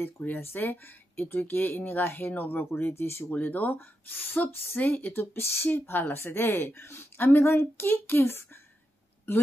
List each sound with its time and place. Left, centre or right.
0.4 s speech: left
3.3 s speech: left